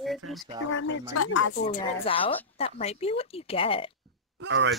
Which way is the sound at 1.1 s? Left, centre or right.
Left.